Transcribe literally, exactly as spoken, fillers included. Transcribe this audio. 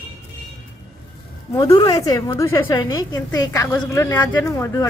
মধু রয়েছে, মধু শেষ হয়নি, কিন্তু এই কাগজগুলো নেওয়ার জন্য মধু।